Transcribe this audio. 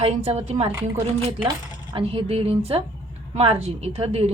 इंचावरती marking करून घेतलं आणि हे 1.5 इंच मार्जिन इथं 1.5.